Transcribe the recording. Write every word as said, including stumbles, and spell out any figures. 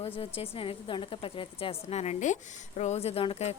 రోజు వచ్చేసి నేనైతే దొండకాయ పచ్చడి అయితే చేస్తున్నానండి. రోజు దొండకాయ.